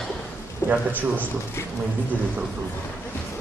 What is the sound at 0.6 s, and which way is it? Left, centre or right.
Speech, left.